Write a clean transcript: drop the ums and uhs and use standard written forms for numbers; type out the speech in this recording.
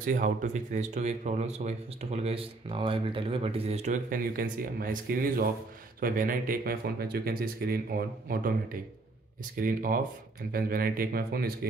See how to fix raise to wake problem. So first of all guys, now I will tell you what is raise to wake. When you can see my screen is off, so when I take my phone, friends, you can see screen on automatic, screen off, and friends, when I take my phone, screen